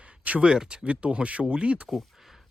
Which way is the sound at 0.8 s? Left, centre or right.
Right.